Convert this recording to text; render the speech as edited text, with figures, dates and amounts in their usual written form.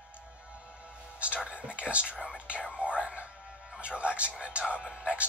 Started in the guest room at Kaer Morhen. I was relaxing in the tub, and next